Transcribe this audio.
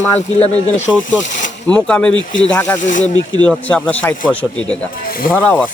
মাল কিনলাম এখানে 70, মোকামে বিক্রি, ঢাকাতে যে বিক্রি হচ্ছে আপনার 60-65 টাকা ধরাও আছে।